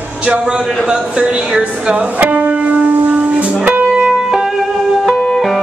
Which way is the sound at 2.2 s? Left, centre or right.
Right.